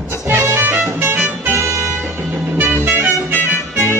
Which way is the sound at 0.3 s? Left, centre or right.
Right.